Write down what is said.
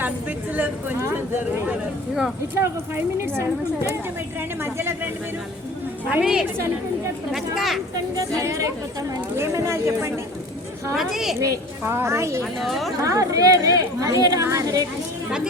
అనిపించలేదు, కొంచెం జరుగుతుంది. ఇట్లా ఒక 5 మినిట్స్ అనుకుంటే, కొంచెం ఇటు రండి, మధ్యలోకి రండి మీరు. 5 మినిట్స్ అనుకుంటే ప్రశాంతంగా తయారైపోతామండి. ఏమైనా చెప్పండి. రే రే రే హరే రామ హరే కృష్ణ.